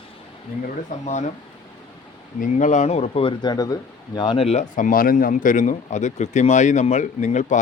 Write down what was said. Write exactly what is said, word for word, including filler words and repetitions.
നിങ്ങളുടെ സമ്മാനം നിങ്ങളാണ് ഉറപ്പുവരുത്തേണ്ടത്, ഞാനല്ല. സമ്മാനം ഞാൻ തരുന്നു. അത് കൃത്യമായി നമ്മൾ നിങ്ങൾ.